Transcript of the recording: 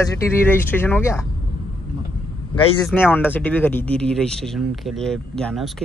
City री registration हो गया गाइस, इसने होंडा सिटी भी खरीदी, री रजिस्ट्रेशन के लिए जाना है उसके।